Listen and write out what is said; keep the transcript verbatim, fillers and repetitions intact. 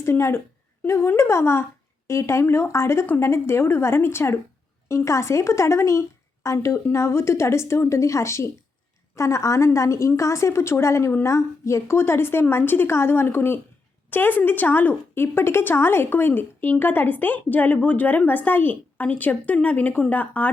స్తున్నాడు. నువ్వుండు బావా, ఈ టైంలో అడగకుండానే దేవుడు వరం ఇచ్చాడు, ఇంకాసేపు తడవని అంటూ నవ్వుతూ తడుస్తూ ఉంటుంది హర్షి. తన ఆనందాన్ని ఇంకాసేపు చూడాలని ఉన్నా ఎక్కువ తడిస్తే మంచిది కాదు అనుకుని, చేసింది చాలు, ఇప్పటికే చాలా ఎక్కువైంది, ఇంకా తడిస్తే జలుబు జ్వరం వస్తాయి అని చెప్తున్నా వినకుండా.